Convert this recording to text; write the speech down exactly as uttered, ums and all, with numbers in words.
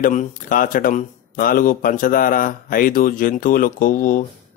కాచడం, నాలుగు పంచదార, ఐదు జంతువుల కొవ్వు.